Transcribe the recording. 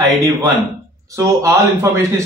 ID1. So all information is